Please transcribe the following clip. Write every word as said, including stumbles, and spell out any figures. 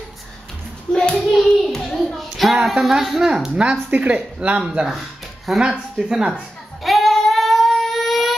हा, आता नाच ना, नाच तिकडे लांब जरा. हा, नाच तिथे नाच.